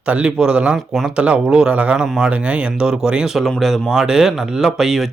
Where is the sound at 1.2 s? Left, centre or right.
Right.